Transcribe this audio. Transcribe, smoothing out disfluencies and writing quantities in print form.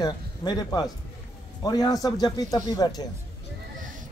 मेरे पास, और यहाँ सब जपी तपी बैठे हैं।